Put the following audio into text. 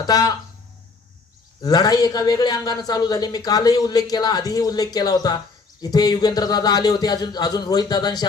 आता लढाई एका वेगळ्या अंगानं चालू झाली. मी कालही उल्लेख केला, आधीही उल्लेख केला होता. इथे युगेंद्र दादा आले होते, अजून अजून रोहित दादांशी.